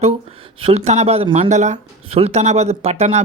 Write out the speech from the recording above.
సుల్తానాబాద్ మండల, సుల్తానాబాద్ పట్టణ.